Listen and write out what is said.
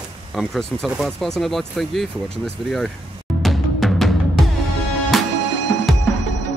I'm Chris from Total Parts Plus, and I'd like to thank you for watching this video.